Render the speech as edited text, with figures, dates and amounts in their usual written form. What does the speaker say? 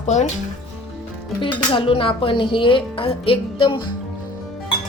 आपण बीट घालून आपण हे एकदम.